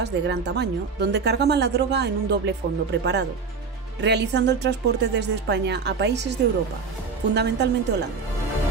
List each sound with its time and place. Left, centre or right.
0.0 s speech: right